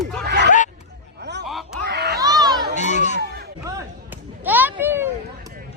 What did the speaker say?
ดีครับ